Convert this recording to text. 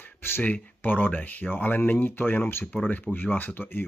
Při porodech, jo? Ale není to jenom při porodech, používá se to i